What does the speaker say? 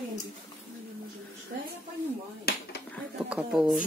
Пока положу.